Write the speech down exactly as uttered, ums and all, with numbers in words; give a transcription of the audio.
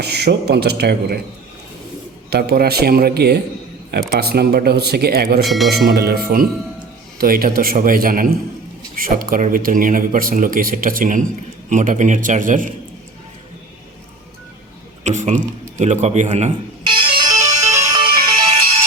পাঁচশো পঞ্চাশ টাকা করে। তারপর আসি আমরা গিয়ে পাঁচ নাম্বারটা হচ্ছে কি এগারোশো দশ মডেলের ফোন। তো এটা তো সবাই জানেন, শতকরার ভিতরে নিরানব্বই পার্সেন্ট লোক এই সেটটা চিনেন। মোটা পিনের চার্জার ফোন, এগুলো কপি হয় না।